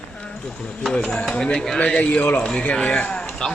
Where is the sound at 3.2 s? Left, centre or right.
Centre.